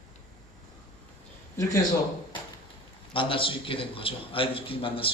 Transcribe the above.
이렇게 해서 만날 수 있게 된 거죠. 아이들끼리 만날 수.